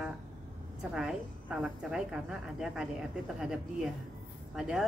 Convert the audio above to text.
Cerai, talak cerai karena ada KDRT terhadap dia. Padahal